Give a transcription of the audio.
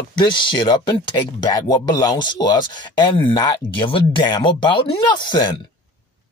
This shit up and take back what belongs to us and not give a damn about nothing.